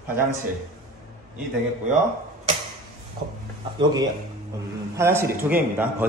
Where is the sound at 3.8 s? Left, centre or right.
Centre.